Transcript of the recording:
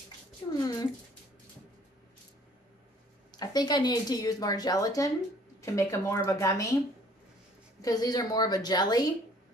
I think I need to use more gelatin to make them more of a gummy, because these are more of a jelly.